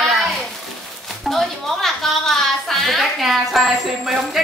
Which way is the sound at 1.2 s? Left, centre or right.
Centre.